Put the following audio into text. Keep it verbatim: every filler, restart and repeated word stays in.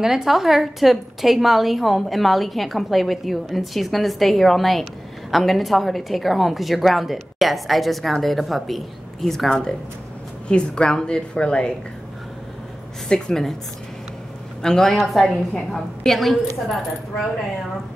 I'm gonna tell her to take Molly home, and Molly can't come play with you, and she's gonna stay here all night. I'm gonna tell her to take her home because you're grounded. Yes, I just grounded a puppy. He's grounded. He's grounded for like six minutes. I'm going outside and you can't come. Bentley. It's about to throw down.